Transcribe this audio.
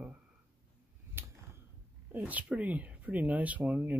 It's pretty nice one.